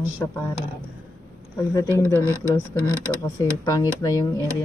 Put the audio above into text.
Sa Parit. Pagdating doon, i-close ko na to kasi pangit na yung area.